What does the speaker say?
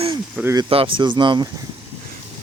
Привітався з нами.